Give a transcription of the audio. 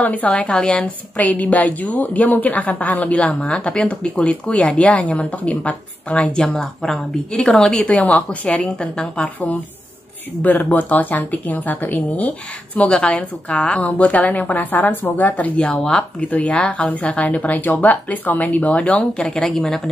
Kalau misalnya kalian spray di baju, dia mungkin akan tahan lebih lama, tapi untuk di kulitku ya dia hanya mentok di 4,5 jam lah kurang lebih. Jadi kurang lebih itu yang mau aku sharing tentang parfum berbotol cantik yang satu ini. Semoga kalian suka. Buat kalian yang penasaran, semoga terjawab gitu ya. Kalau misalnya kalian udah pernah coba, please komen di bawah dong kira-kira gimana.